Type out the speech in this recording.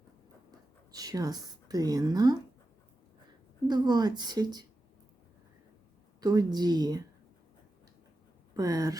Частина 20. Тоді перша.